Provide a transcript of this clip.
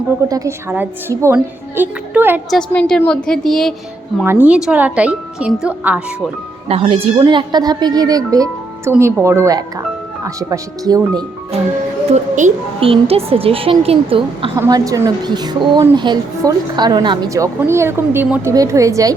সম্পর্কটাকে সারা জীবন একটু অ্যাডজাস্টমেন্টের মধ্যে দিয়ে মানিয়ে চলাটাই কিন্তু আসল। না হলে জীবনের একটা ধাপে গিয়ে দেখবে তুমি বড় একা, আশেপাশে কেউ নেই। তো এই তিনটে সাজেশন কিন্তু আমার জন্য ভীষণ হেল্পফুল, কারণ আমি যখনই এরকম ডিমোটিভেট হয়ে যাই।